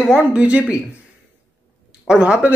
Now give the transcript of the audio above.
Want BJP. और वहां पे।